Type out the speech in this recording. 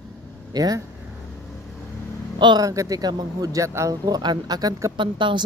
Ya. Orang ketika menghujat Al-Quran akan kepental.